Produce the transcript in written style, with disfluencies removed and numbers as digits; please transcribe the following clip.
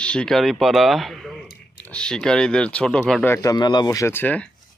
শিকারিপাড়া শিকারীদের ছোটখাটো একটা মেলা বসেছে।